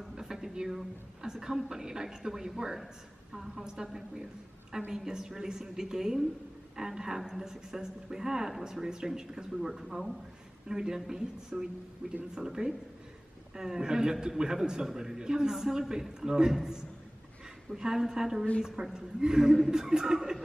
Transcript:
Affected you as a company, like the way you worked? How has that been for you? I mean, just releasing the game and having the success that we had was really strange because we worked from home and we didn't meet, so we didn't celebrate. We haven't celebrated yet. You haven't No. celebrated. No. We haven't had a release party. We haven't.